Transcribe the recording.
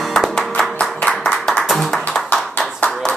That's real.